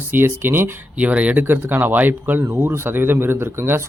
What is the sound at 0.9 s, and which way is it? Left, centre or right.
Speech, right.